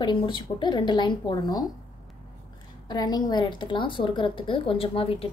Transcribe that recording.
படி முடிச்சு போட்டு 2 லைன் போடணும். ரன்னிங் வேறு எடுத்துக்கலாம். சொருகிறதுக்கு கொஞ்சமாக விட்டுட்டு.